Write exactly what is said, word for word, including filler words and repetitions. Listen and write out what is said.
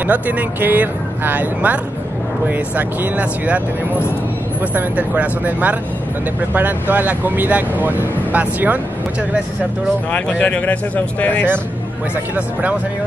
No tienen que ir al mar, pues aquí en la ciudad tenemos justamente el corazón del mar, donde preparan toda la comida con pasión. Muchas gracias, Arturo. No, al contrario, gracias a ustedes. Pues aquí los esperamos, amigos.